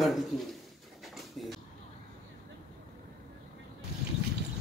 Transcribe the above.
Дейтін.